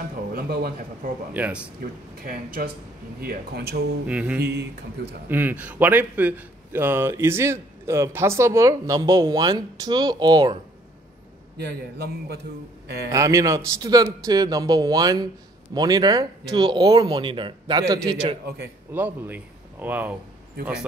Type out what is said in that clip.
Number one have a problem. Yes. You can just in here control the computer. What if is it possible number one to all? Yeah. Number two. I mean, a student number one monitor to all monitor, not the teacher. Yeah, okay. Lovely. Wow. You can.